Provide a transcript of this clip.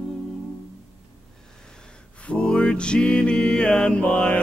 For Jeannie and my